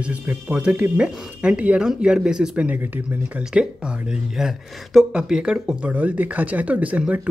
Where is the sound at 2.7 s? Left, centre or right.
Centre.